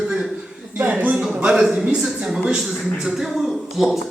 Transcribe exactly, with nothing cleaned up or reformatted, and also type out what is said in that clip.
І відповідно в березні місяці ми вийшли з ініціативою: хлопці.